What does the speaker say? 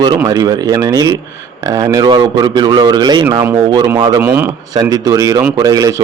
அறிவர். ஏனெனில் நிர்வாக பொறுப்பில் உள்ளவர்களை நாம் ஒவ்வொரு மாதமும் சந்தித்து வருகிறோம், குறைகளை.